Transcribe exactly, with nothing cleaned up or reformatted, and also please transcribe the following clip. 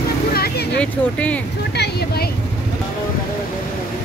ये छोटे हैं। छोटा ही है भाई।